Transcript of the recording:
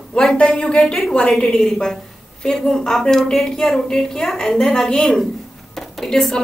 One time you get it 180 degree पर, फिर आपने रोटेट किया, रोटेट किया, and then again it is.